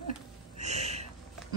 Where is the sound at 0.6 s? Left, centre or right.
Centre.